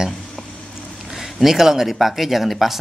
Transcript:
Ini kalau nggak dipakai jangan dipasang.